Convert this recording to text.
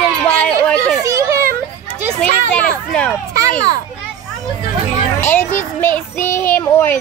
Why or if you see him, just please let us know. Tell us. And if you see him or